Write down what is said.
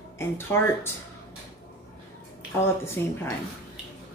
and tart all at the same time.